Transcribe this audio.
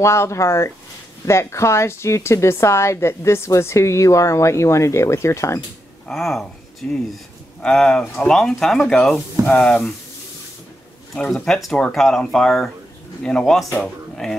Wildheart that caused you to decide that this was who you are and what you want to do with your time? Oh, geez. A long time ago, there was a pet store caught on fire in Owasso,